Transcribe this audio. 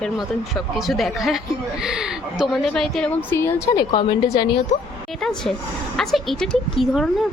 মতন সব কিছু দেখায়। তোমাদের বাড়িতে এরকম সিরিয়াল চলে? কমেন্টে জানিও তো। এটা আছে। আচ্ছা, এটা ঠিক কী ধরনের?